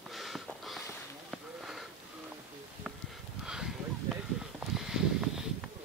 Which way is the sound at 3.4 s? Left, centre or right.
Centre.